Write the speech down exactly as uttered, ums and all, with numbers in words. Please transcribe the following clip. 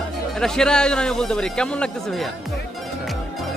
এটা সেরা আয়োজন আমি বলতে পারি। কেমন লাগতেছে ভাইয়া?